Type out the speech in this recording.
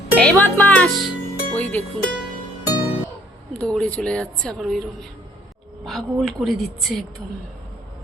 এই বদমাস, ওই দেখুন দৌড়ে চলে যাচ্ছে আবার ওই রুমে, পাগল করে দিচ্ছে একদম।